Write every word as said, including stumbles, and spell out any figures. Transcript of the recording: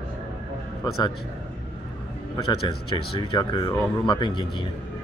我才我才这这是叫个我们嘛变经济。